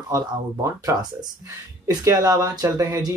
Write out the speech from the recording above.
और outbound process. इसके अलावा चलते हैं जी।